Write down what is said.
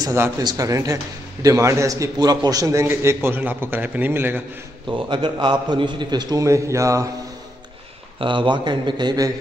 हज़ार पे इसका रेंट है, डिमांड है इसकी। पूरा पोर्शन देंगे, एक पोर्शन आपको किराए पे नहीं मिलेगा। तो अगर आप new city phase 2 में या वाह कैंट में कहीं पे।